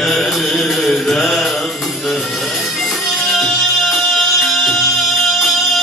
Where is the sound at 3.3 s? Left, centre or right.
Centre.